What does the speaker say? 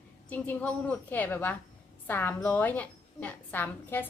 จริงๆของคุณนุชแค่แบบว่า300เนี่ยแค่